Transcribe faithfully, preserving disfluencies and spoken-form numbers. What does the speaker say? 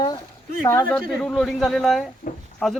सहा हजार पेरू लोडिंग झालेला आहे. अजून.